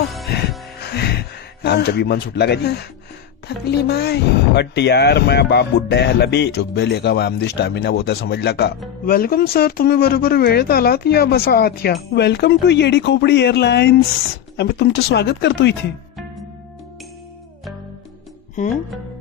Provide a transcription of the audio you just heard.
आमच्या विमान सुटला का जी? थकली माय. हट यार, माया बाप बुड्ढा आहे हला बी. चुब्बे लेका, मामदी स्टॅमिना बोलता, समजला का? Welcome sir, तुम्ही बरोबर वेळेत आलात. या, बसा आत या. Welcome to येडी Khopadi airlines. आम्ही तुमचे स्वागत करतो इथे. हं?